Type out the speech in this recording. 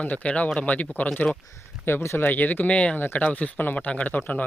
அந்த கிடாவோட மதிப்பு குறைஞ்சிரும். எப்படி சொல்ல, எதுக்குமே அந்த கிடாவை சூஸ் பண்ண மாட்டாங்க அடுத்த வட்டம்.